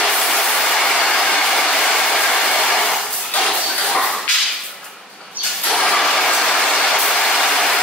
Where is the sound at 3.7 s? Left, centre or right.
Centre.